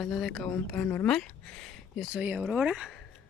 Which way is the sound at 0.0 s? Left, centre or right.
Centre.